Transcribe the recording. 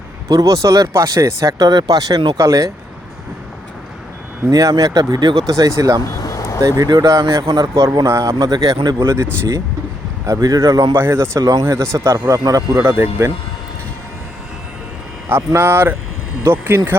পূর্বাচলের পাশে, সেক্টরের পাশে নোকালে নিয়ে আমি একটা ভিডিও করতে চাইছিলাম, তাই ভিডিওটা আমি এখন আর করব না, আপনাদেরকে এখনই বলে দিচ্ছি। আর ভিডিওটা লম্বা হয়ে যাচ্ছে, লং হয়ে যাচ্ছে, তারপর আপনারা পুরোটা দেখবেন। আপনার দক্ষিণখান।